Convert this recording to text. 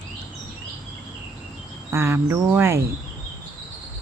ตามด้วย